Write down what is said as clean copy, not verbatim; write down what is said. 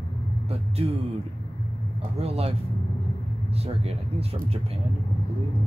But dude, a real life circuit. I think it's from Japan, I believe.